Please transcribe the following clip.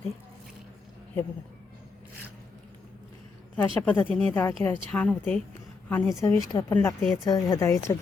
हे बघा, तर अशा पद्धतीने डाळ खिरा छान होते आणि चविष्ट पण लागते याचं, ह्या डाळीचं.